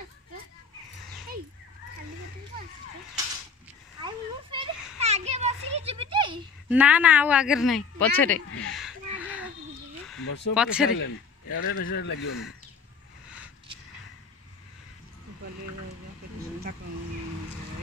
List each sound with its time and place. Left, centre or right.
4.0 s children playing: centre
6.7 s speech: centre
8.6 s a sound: centre
10.1 s a sound: left
10.5 s speech: centre
10.9 s a man's voice: left